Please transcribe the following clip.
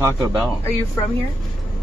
Taco Bell. Are you from here?